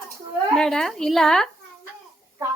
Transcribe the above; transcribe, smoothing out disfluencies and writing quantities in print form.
ಬೇಡ ಇಲ್ಲ.